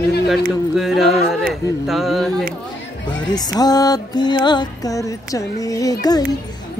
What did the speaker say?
का टुकड़ा रहता है। बरसात भी आकर चली गई।